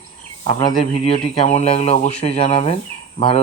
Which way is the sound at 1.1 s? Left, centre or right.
Left.